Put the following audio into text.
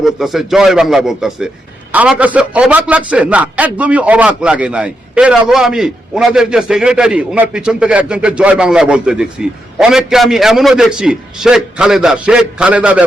বলতেছে, জয় বাংলা বলতেছে। আমার কাছে অবাক লাগছে না, একদমই অবাক লাগে নাই। এর আগেও আমি ওনাদের যে সেক্রেটারি, ওনার পিছন থেকে একজনকে জয় বাংলা বলতে দেখছি। অনেককে আমি এমনও দেখছি শেখ খালেদা, শেখ খালেদা।